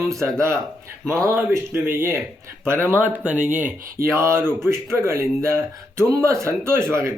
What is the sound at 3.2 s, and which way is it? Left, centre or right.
Speech, centre.